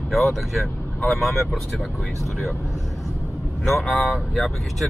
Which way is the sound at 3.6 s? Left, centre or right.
Centre.